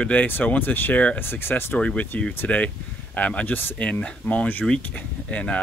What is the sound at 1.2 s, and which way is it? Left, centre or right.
Speech, left.